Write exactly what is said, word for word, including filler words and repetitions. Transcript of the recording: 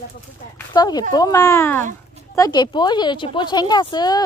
Tôi cái bố mà, tôi cái bố thì chỉ bố chén cả sư.